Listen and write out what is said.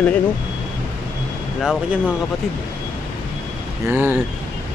Ayun oh. Lawak niya mga kapatid. Yan.